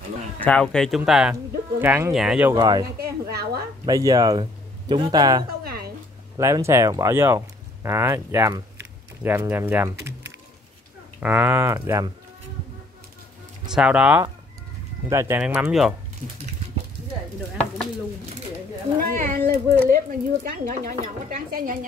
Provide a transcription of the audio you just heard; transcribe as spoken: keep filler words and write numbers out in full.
Sau khi chúng ta cắn nhả vô rồi, bây giờ chúng ta lấy bánh xèo bỏ vô. Đó, dầm dầm dầm dầm. Đó, dầm. Sau đó chúng ta chan nước mắm vô. Nó vừa liếp nó vừa cắn nhỏ nhỏ nhỏ, nó trắng xé nhỏ nhỏ.